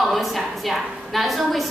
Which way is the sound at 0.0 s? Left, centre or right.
Centre.